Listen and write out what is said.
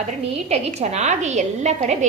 ಆದರೆ ನೀಟಾಗಿ ಚೆನ್ನಾಗಿ ಎಲ್ಲ ಕಡೆ.